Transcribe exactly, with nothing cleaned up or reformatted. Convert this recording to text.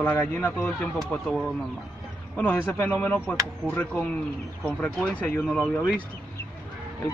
La gallina todo el tiempo ha puesto huevos normal. Bueno, ese fenómeno pues ocurre con, con frecuencia, yo no lo había visto. El